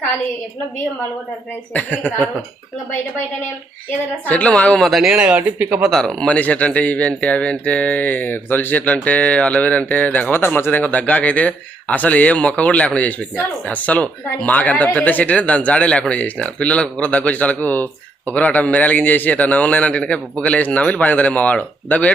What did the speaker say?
ఖాళీ ఎట్లా బియ్యం పలుకుంటారు ఫ్రెండ్స్, ఇంట్లోకి రారు. ఇంకా బయట బయటనే ఏదైనా చెట్లు మాకు మా దండిగానే కాబట్టి పిక్కపోతారు. మనీ చెట్టు అంటే ఇవి అంటే అవి అంటే తులసి చెట్లు అంటే అలవేరు అంటే దెంకపోతారు. మంచిగా దెంగ దగ్గాకైతే అసలు ఏం మొక్క కూడా లేకుండా చేసి పెట్టినారు. అసలు మాకంత పెద్ద చెట్టు దాని జాడే లేకుండా చేసినారు. పిల్లలకు ఒకరు దగ్గు వచ్చేటాలకు ఒకరు అట మిరియాలు గింజేసి అట్లా నవ్వునైనా అంటే ఉప్పుకలేసి నమిలి పాయిందని మా వాడు దగ్గు.